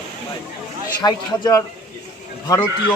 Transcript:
60,000 ভারতীয়।